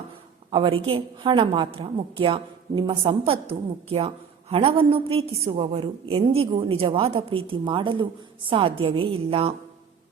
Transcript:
ಅವರಿಗೆ ಹಣ ಮಾತ್ರ ಮುಖ್ಯ, ನಿಮ್ಮ ಸಂಪತ್ತು ಮುಖ್ಯ. ಹಣವನ್ನು ಪ್ರೀತಿಸುವವರು ಎಂದಿಗೂ ನಿಜವಾದ ಪ್ರೀತಿ ಮಾಡಲು ಸಾಧ್ಯವೇ ಇಲ್ಲ.